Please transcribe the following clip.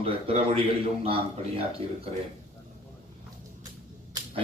பிற மொழிகளிலும் நான் பணியாற்றி இருக்கிறேன்.